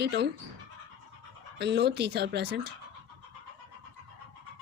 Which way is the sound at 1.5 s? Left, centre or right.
Centre.